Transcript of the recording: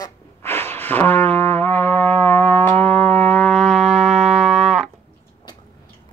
(no speech)